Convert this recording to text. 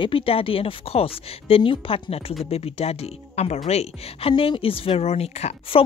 Baby daddy and of course the new partner to the baby daddy, Amber Ray. Her name is Veronicah. From